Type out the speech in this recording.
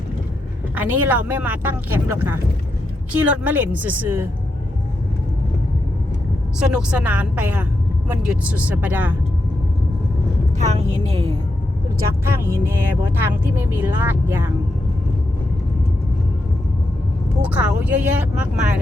อันนี้เราไม่มาตั้งแคมป์หรอกค่ะ ขี่รถมาเล่นซื่อๆสนุกสนานไปค่ะ วันหยุดสุดสัปดาห์ ทางหินแห่รู้จักทางหินแห่บ่ทางที่ไม่มีลาดยาง ภูเขาเยอะแยะมากมาย.